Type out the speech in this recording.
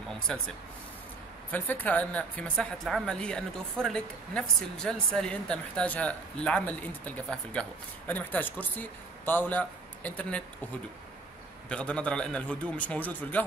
أو مسلسل. فالفكرة أن في مساحة العمل هي أنه توفر لك نفس الجلسة اللي أنت محتاجها للعمل اللي أنت تلقى فيها في القهوة. أنا محتاج كرسي، طاولة، إنترنت وهدوء. بغض النظر على أن الهدوء مش موجود في القهوة.